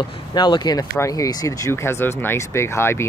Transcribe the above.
Now looking in the front here, you see the Juke has those nice big high beam